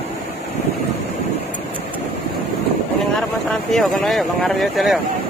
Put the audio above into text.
Ini ngarep Mas Ranti yo kono yo, ngarep yo Cel yo.